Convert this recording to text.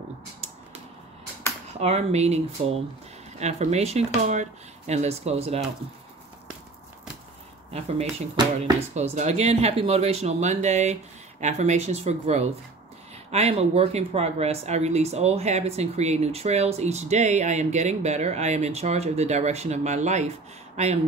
Are meaningful. Affirmation card, and let's close it out. Affirmation card, and let's close it out. Again, happy Motivational Monday. Affirmations for growth. I am a work in progress. I release old habits and create new trails. Each day I am getting better. I am in charge of the direction of my life. I am